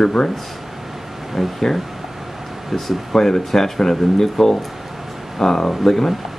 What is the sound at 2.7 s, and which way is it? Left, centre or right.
Speech, centre.